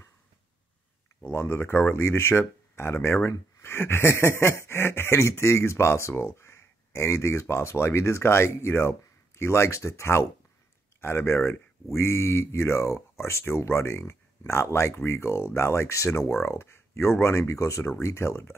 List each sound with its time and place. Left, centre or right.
1.2 s speech: left